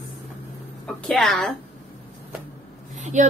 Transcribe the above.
Okay. Yo.